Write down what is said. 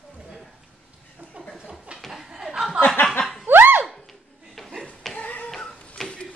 Woo!